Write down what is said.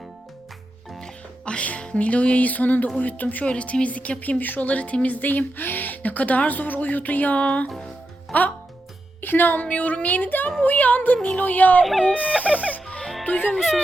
Ay, Niloya'yı sonunda uyuttum. Şöyle temizlik yapayım, bir şuraları temizleyeyim. Ne kadar zor uyudu ya. Aa, inanmıyorum. Yeniden mi uyandı Niloya? Of. Duyuyor musunuz?